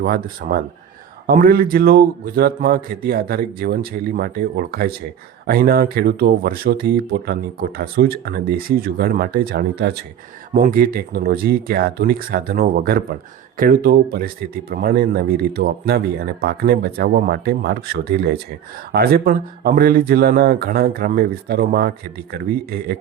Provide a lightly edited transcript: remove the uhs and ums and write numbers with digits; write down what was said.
આશીર્વાદ સમાન. અમરેલી જિલ્લો ગુજરાતમાં ખેતી આધારિત જીવનશૈલી માટે ઓળખાય છે. અહીંના ખેડૂતો વર્ષોથી પોતાની કોઠાસૂઝ અને દેશી જુગાડ માટે જાણીતા છે. મોંઘી ટેકનોલોજી કે આધુનિક સાધનો વગર પણ ખેડૂતો પરિસ્થિતિ પ્રમાણે નવી રીતો અપનાવી અને પાકને બચાવવા માટે માર્ગ શોધી લે છે. આજે પણ અમરેલી જિલ્લાના ઘણા ગ્રામ્ય વિસ્તારોમાં ખેતી કરવી એ એક